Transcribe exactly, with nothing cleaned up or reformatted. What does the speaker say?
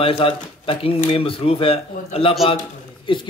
हमारे साथ पैकिंग में मसरूफ़ है। अल्लाह पाक इसकी।